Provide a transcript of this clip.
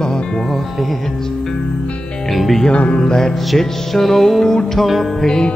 Barbed wire fence, and beyond that sits an old tar paint.